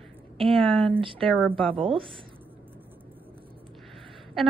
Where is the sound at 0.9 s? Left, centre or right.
Right.